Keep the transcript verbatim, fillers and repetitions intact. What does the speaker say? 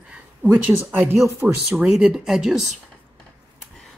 which is ideal for serrated edges.